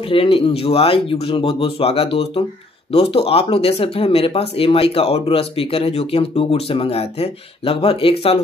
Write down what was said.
Friend enjoy YouTube channel बहुत बहुत स्वागत दोस्तों। आप लोग देख सकते हैं मेरे पास MI का आउटडोर स्पीकर है जो कि हम टू गुड से मंगाए थे। लगभग एक साल।